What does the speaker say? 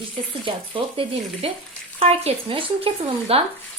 İşte sıcak soğuk dediğim gibi fark etmiyor. Şimdi kettle'ımdan